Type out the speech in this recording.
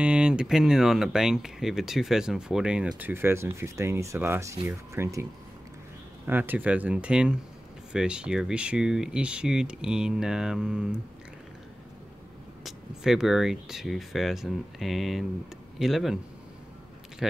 And depending on the bank, either 2014 or 2015 is the last year of printing. 2010, first year of issue, issued in February 2011. Okay.